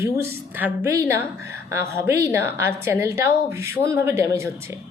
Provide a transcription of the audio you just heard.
Views থাকবেই না, হবেই না, আর চ্যানেলটাও ভীষণভাবে ড্যামেজ হচ্ছে।